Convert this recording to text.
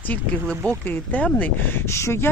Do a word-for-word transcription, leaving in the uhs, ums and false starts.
Настільки глибокий і темний, що я.